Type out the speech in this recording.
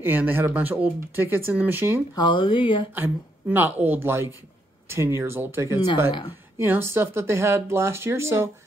And they had a bunch of old tickets in the machine. Hallelujah. I'm not old like 10 years old tickets, but, you know, stuff that they had last year. Yeah. So